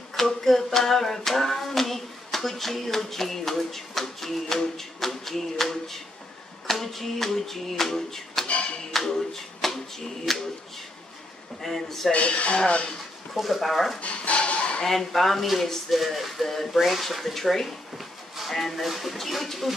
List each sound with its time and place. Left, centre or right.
0.1 s hands: centre
7.9 s a sound: centre
8.9 s hands: centre
11.6 s hands: centre
12.1 s speech: left
13.3 s speech: centre
14.0 s a sound: left
14.9 s hands: centre
15.9 s speech: centre